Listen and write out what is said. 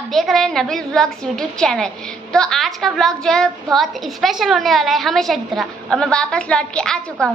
आप देख रहे हैं नबील vlogs YouTube channel. तो आज का व्लॉग जो है बहुत स्पेशल होने वाला है हमेशा की तरह, और मैं वापस लौट के आ चुका हूँ।